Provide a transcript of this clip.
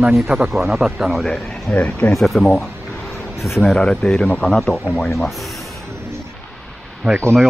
なに高くはなかったので、建設も進められているのかなと思います。はい、このよ